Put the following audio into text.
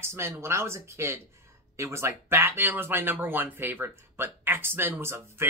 X-Men, when I was a kid, it was like Batman was my number one favorite, but X-Men was a